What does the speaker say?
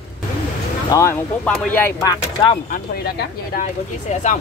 Rồi 1 phút 30 giây bạc xong, anh Phi đã cắt dây đai của chiếc xe xong.